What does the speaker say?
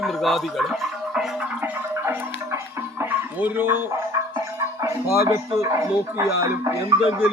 മൃഗാദികളും ഓരോ ഭാഗത്ത് നോക്കിയാലും എന്തെങ്കിലും.